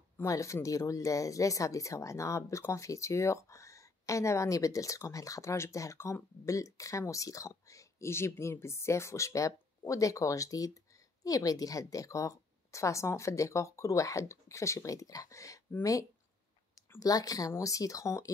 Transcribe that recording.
موالف نديرو les sablés تاعنا بال confiture، أنا راني بدلت لكم هاد الخطرة، جبتها لكم بال crème au citron، يجي بنين بزاف وشباب وديكور جديد. اللي يبغي يدير هاد ال décor، de toute façon في الديكور كل واحد كيفاش يبغي يديره، mais ب la crème au citron.